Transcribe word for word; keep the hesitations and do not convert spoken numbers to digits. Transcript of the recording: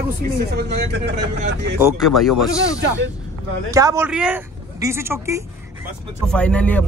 उसी में ही है। ओके भाइयों बस। क्या बोल रही है डीसी चौकी? तो फाइनली।